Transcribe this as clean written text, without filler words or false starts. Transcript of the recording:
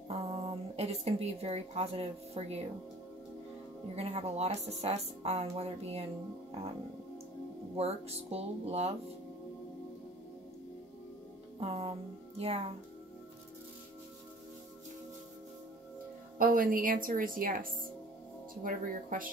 It is going to be very positive for you. You're going to have a lot of success, whether it be in work, school, love. Yeah. Oh, and the answer is yes to whatever your question.